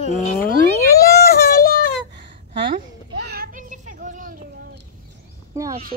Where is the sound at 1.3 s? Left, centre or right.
Left.